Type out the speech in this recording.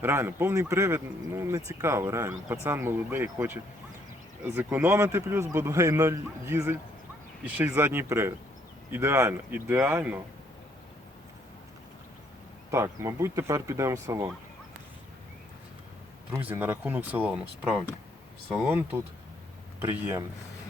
Реально, повний привід, ну, не цікаво, реально. Пацан молодий, хоче зекономити плюс, бо 2.0 дізель і ще й задній привід. Ідеально, ідеально. Так, мабуть, тепер підемо в салон. Друзі, на рахунок салону, справді, салон тут приємний.